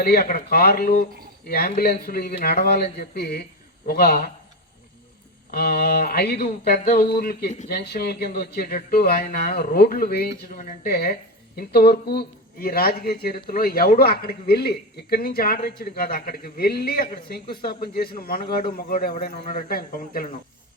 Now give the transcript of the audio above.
అక్కడ కార్లు, ఈ అంబులెన్సులు ఇవి నడవాలని చెప్పి ఒక 5 పెద్ద ఊర్లకి జంక్షన్ల కింద వచ్చేటట్టు ఆయన రోడ్లు వేయించడం అని అంటే ఇంతవరకు ఈ రాజకీయ చరిత్రలో ఎవడు అక్కడికి వెళ్ళి ఇక్కడి నుంచి ఆర్డర్ ఇచ్చడం కాదు, అక్కడికి వెళ్ళి అక్కడ శంకుస్థాపన చేసిన మొనగాడు మొగాడు ఎవడైనా ఉన్నాడంటే ఆయన పవన్ కళ్యాణ్.